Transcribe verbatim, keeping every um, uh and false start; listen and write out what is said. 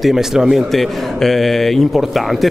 Tema estremamente eh, importante.